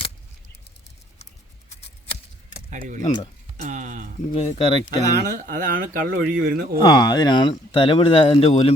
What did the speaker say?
അടിപൊളി. ഉണ്ടോ? ആ. കറക്റ്റ്. അതാണ് കള്ളൊഴുകി വരുന്ന. ആ, അതിനാണ് തലമുടി അതിന്റെ പോലും.